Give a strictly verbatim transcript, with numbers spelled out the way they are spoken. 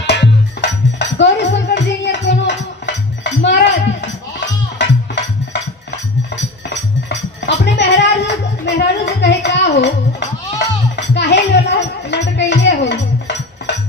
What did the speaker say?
Gauri Shankar ji near कोनो मर्द अपने मेहरारू मेहरारू से कहे का हो, काहे लोला लटकैले हो।